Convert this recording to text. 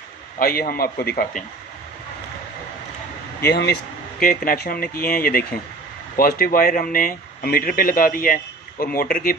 आइए हम आपको दिखाते हैं। ये हम इसके कनेक्शन हमने किए हैं, ये देखें पॉजिटिव वायर हमने मीटर पे लगा दी है और मोटर की।